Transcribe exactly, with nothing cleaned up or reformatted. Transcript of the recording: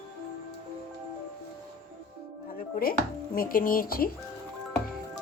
ভালো করে মেখে নিয়েছি।